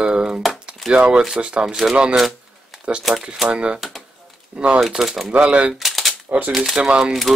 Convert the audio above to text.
Biały, coś tam zielony, też taki fajny. No i coś tam dalej. Oczywiście mam